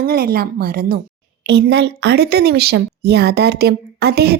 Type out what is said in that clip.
ങ്ങളെല്ലാം മറന്നു. എന്നാൽ അടുത്ത നിമിഷം യാഥാർത്ഥ്യം അദ്ദേഹം.